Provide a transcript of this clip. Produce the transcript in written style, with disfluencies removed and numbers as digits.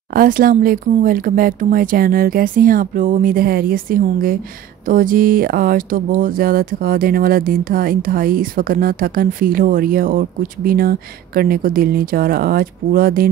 अस्सलाम वालेकुम, welcome back to my channel। कैसे हैं आप लोग? उम्मीद है खैरियत से होंगे। तो जी आज तो बहुत ज़्यादा थका देने वाला दिन था, इंतहाई इस वक्त ना थकन फ़ील हो रही है और कुछ भी ना करने को दिल नहीं चाह रहा। आज पूरा दिन।